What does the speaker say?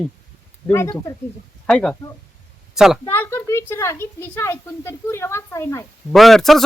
देऊन तू दप्तर तिचं. आहे का? हो. चला. दाल कप विचारा घेतली शाळेत कोणतरी, पुरीला वाचाय नाही. बर, चल.